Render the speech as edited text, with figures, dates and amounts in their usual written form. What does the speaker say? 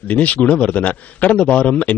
தினேஷ் குணவர்தன கடந்த வாரம்.